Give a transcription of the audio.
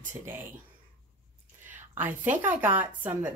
Today. I think I got some that